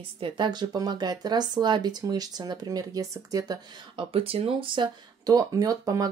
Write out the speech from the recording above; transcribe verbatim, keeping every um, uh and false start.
Также помогает расслабить мышцы, например, если где-то потянулся, то мед помогает.